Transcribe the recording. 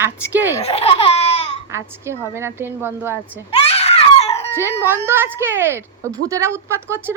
আজকেই? আজকে হবে না, ট্রেন বন্ধ আছে। ট্রেন বন্ধ আজকের, ওই ভূতেরা উৎপাত করছিল।